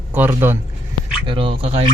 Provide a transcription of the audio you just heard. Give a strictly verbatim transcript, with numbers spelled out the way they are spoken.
Cordon. Pero kakain.